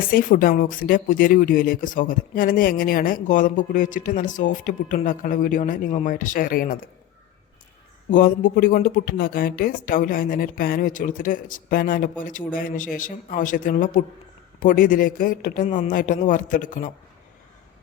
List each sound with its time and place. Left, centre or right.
0.1 s speech: left
8.1 s speech: left